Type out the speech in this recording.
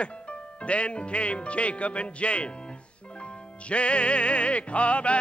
Then came Jacob and James. Jacob.